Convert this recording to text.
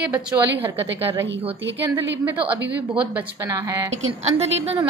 बच्चों वाली हरकतें कर रही होती है कि अंदलीब में तो अभी भी बहुत बचपना है। लेकिन अंदलीब ने।